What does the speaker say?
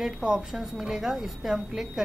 का ऑप्शंस मिलेगा, इस पर हम क्लिक।